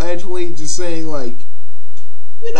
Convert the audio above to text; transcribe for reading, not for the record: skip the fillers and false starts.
Actually just saying, like, you